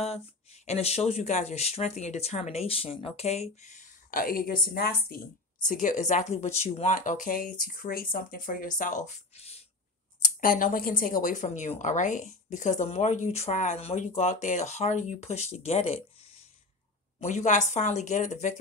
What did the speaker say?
And it shows you guys your strength and your determination, okay? Your tenacity to get exactly what you want, okay? To create something for yourself that no one can take away from you, all right? Because the more you try, the more you go out there, the harder you push to get it. When you guys finally get it, the victory.